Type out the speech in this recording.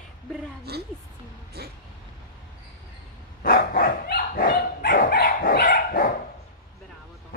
Bravissimo. Bravo Tom.